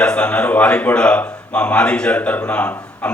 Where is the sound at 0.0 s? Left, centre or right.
Centre.